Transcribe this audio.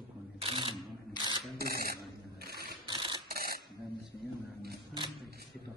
Con el no es necesario para la Dame, Señor, una alma santa que sepa.